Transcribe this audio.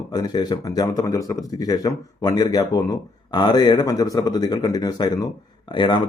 അതിനുശേഷം അഞ്ചാമത്തെ പഞ്ചവത്സര പദ്ധതിക്ക് ശേഷം 1 ഇയർ ഗ്യാപ്പ് വന്നു. 6, 7 പഞ്ചവത്സര പദ്ധതികൾ കണ്ടിന്യൂസ് ആയിരുന്നു. ഏഴാമത്തെ